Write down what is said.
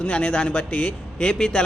అనే దాన్ని బట్టి ఏపీ.